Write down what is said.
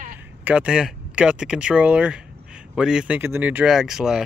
Got the controller. What do you think of the new Drag Slash?